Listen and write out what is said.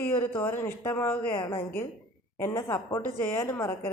ഈ ഒരു തോരൻ ഇഷ്ടമാവുകയാണെങ്കിൽ എന്നെ സപ്പോർട്ട് ചെയ്യാനും മറക്കരുത്.